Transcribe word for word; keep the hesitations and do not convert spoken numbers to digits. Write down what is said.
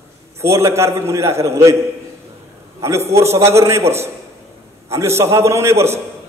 फोहोरलाई carpet मुनि राखेर हुँदैन। हामीले फोहोर सफा गर्नै पर्छ, हामीले सफा बनाउनै पर्छ।